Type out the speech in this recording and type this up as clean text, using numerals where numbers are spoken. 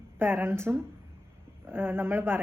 പേരൻസും നമ്മൾ.